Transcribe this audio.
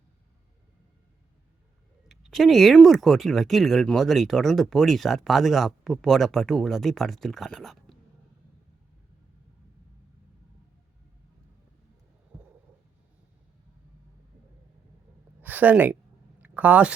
சென்னை எழும்பூர் கோர்ட்டில் வக்கீல்கள் மோதலை தொடர்ந்து போலீசார் பாதுகாப்பு போடப்பட்டு உள்ளதை படத்தில் காணலாம். சென்னை காசு.